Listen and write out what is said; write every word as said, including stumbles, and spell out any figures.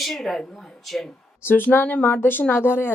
ડ્રાઈવનું આયોજન. સૂચના અને માર્ગદર્શન આધારે.